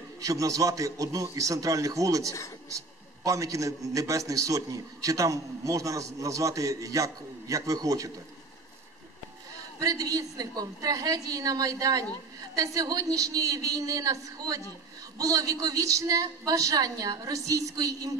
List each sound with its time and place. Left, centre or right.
0.2 s a man's voice: right
9.8 s a man's voice: right